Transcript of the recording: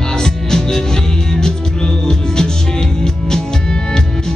I've seen the neighbors close the shades.